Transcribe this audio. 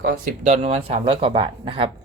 ก็ 10 ดอลประมาณ300 กว่าบาทนะครับ